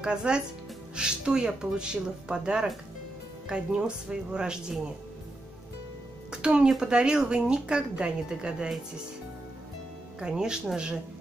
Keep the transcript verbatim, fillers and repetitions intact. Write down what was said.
Показать, что я получила в подарок ко дню своего рождения. Кто мне подарил, вы никогда не догадаетесь. Конечно же,